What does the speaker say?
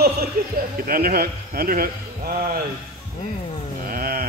Get the underhook. Underhook. Nice. Nice.